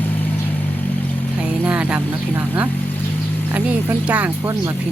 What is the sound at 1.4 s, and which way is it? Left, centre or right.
A woman's voice, centre.